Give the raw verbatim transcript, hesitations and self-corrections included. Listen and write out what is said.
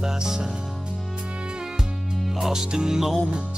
By side, lost in moments.